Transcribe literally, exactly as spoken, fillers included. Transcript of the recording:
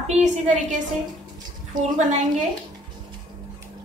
भी इसी तरीके से फूल बनाएंगे।